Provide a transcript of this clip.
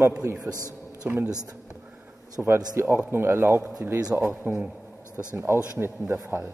Römerbriefes, zumindest soweit es die Ordnung erlaubt, die Leseordnung ist das in Ausschnitten der Fall.